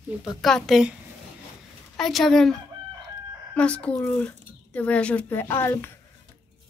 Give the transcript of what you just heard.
Din păcate. Aici avem masculul de voiajor pe alb.